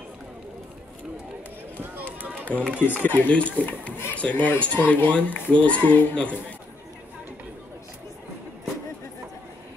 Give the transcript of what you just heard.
Your new score, St. Martin's 21, Willow School nothing.